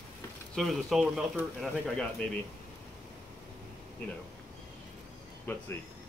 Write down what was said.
So there's a solar melter, and I think I got maybe, you know, let's see.